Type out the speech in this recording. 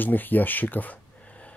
Ящиков.